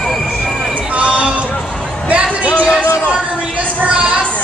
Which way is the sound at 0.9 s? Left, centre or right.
Right.